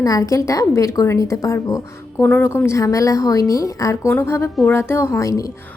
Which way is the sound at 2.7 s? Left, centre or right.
Left.